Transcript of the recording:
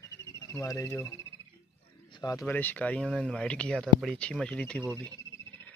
हमारे जो साथ वाले शिकारी ने इनवाइट किया था, बड़ी अच्छी मछली थी वो भी।